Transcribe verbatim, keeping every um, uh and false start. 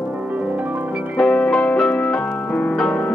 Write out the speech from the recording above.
(no speech)